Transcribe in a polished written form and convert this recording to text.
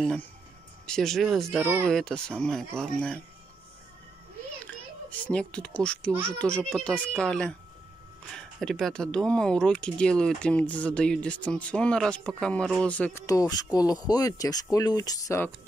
Все живы, здоровы, это самое главное. Снег тут кошки уже тоже потаскали. Ребята дома уроки делают, им задают дистанционно, раз пока морозы. Кто в школу ходит, те в школе учатся, а кто